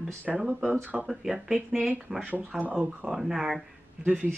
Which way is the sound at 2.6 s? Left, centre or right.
Right.